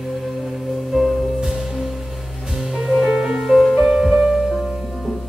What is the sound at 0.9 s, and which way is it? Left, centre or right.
Music, centre.